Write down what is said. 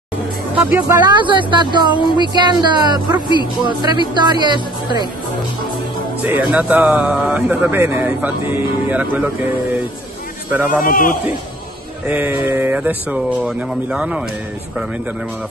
Fabio Balaso, è stato un weekend proficuo, 3 vittorie su 3. Sì, è andata bene, infatti era quello che speravamo tutti e adesso andiamo a Milano e sicuramente andremo da